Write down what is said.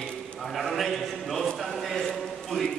Hablaron ellos. No obstante eso, pudimos.